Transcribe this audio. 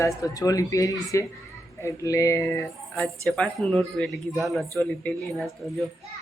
આજ તો ચોલી પહેરી છે, એટલે આજ છે પાંચમું નોરતું, એટલે કીધું હાલો ચોલી પહેરી. આજ તો જો.